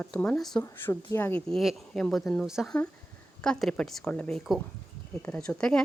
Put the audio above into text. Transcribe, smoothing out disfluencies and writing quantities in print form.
ಮತ್ತು ಮನಸ್ಸು ಶುದ್ಧಿಯಾಗಿದೆಯೇ ಎಂಬುದನ್ನು ಸಹ ಖಾತ್ರಿಪಡಿಸಿಕೊಳ್ಳಬೇಕು. ಇದರ ಜೊತೆಗೆ.